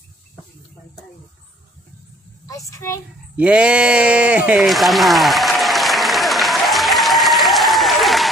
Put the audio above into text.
Ice cream. Yay! Tama.